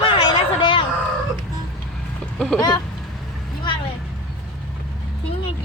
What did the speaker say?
มาให้นักแสดง เออ ดีมากเลย ทิ้งให้